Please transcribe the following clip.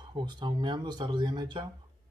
Oh, está humeando, está recién hecha.